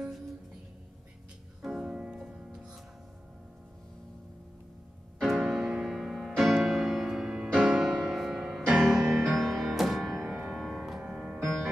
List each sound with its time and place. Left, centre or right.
1.6 s music: centre
5.2 s music: centre